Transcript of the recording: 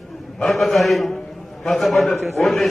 మరొకసారి కష్టపడ్డ ఓట్లు.